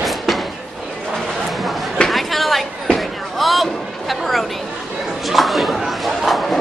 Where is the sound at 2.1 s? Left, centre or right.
Centre.